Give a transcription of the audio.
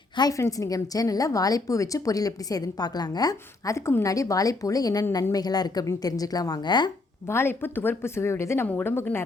Hi friends, இன்றைக்கி நம்ம சேனலில் வாழைப்பூ வச்சு பொரியல் எப்படி செய்யுதுன்னு பார்க்கலாங்க. அதுக்கு முன்னாடி வாழைப்பூவில் என்னென்ன நன்மைகளாக இருக்குது அப்படின்னு தெரிஞ்சுக்கலாம் வாங்க. வாழைப்பூ துவர்ப்பு சுவையுடையது. நம்ம உடம்புக்கு.